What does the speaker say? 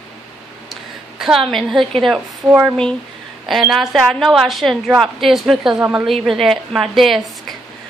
Come and hook it up for me. And I said, I know I shouldn't drop this because I'm going to leave it at my desk.